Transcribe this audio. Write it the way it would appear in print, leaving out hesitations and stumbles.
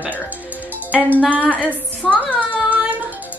Better. And that is slime.